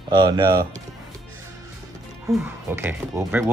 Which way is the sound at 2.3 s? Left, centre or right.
Centre.